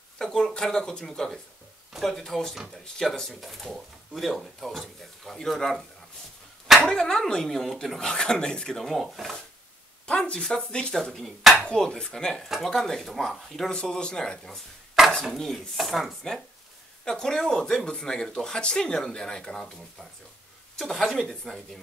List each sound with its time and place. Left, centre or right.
0.2 s speech: centre
6.9 s speech: centre
8.1 s speech: centre
9.0 s speech: centre
10.0 s speech: left
11.0 s speech: centre
12.4 s speech: centre
13.7 s speech: centre
17.0 s speech: centre